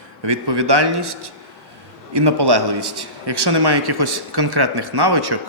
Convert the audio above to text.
Відповідальність і наполегливість. Якщо немає якихось конкретних навичок,